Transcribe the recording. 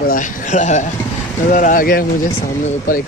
खड़ा है, नज़र आ गया मुझे सामने ऊपर एक।